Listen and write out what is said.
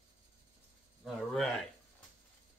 All right.